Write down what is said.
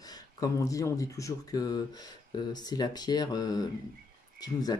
Comme on dit toujours que c'est la pierre qui nous a